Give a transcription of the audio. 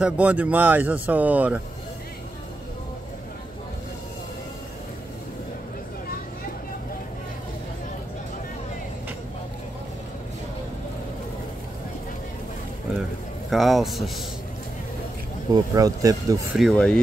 É bom demais essa hora. Olha, calças. Boa para o tempo do frio aí.